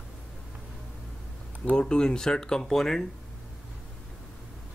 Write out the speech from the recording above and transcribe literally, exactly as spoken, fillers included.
Go to insert component.